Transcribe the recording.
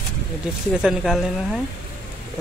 ये डिप्सी कैसा निकाल लेना है।